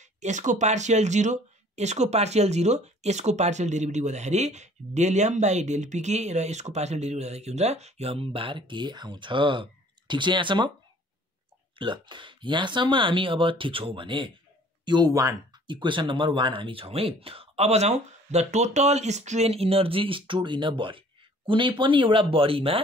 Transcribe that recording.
यसको partial zero, यसको partial zero, यसको पार्सियल डेरिभेटिभ गर्दाखेरि del M by del PK र यसको पार्सियल डेरिभेटिभ गर्दाखेरि के हुन्छ? यम बार के आउँछ। ठिक छ यहाँसम्म? ल, यहाँसम्म हामी अब ठिक छौँ भने यो equation number 1 हामी छौँ है। अब जाउँ, the total strain energy stored in a body. कुनै पनि एउटा बडीमा।